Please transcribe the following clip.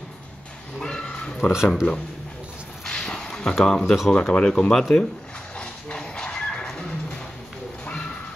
Por ejemplo, dejo acabar el combate.